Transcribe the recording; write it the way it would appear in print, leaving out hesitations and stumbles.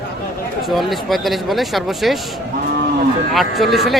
44-45 বলে, সর্বশেষ 48 হলে।